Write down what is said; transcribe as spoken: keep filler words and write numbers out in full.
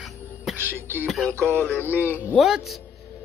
She keep on calling me. What?